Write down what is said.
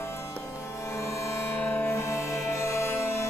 (no speech)